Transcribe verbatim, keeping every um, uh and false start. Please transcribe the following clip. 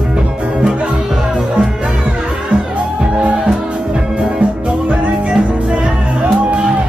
You got Don't let it get you down.